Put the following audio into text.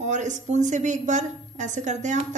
और स्पून से भी एक बार ऐसे कर दें आप।